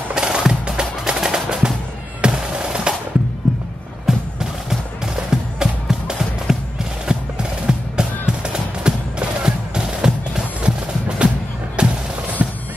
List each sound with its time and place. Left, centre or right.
0.1 s music: centre
4.0 s music: centre; by 11.9 s right
12.4 s fireworks: right